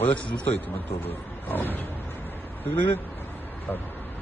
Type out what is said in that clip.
Ovdje će zaustaviti meni to gledaj. Gle, gle, gle. Tako.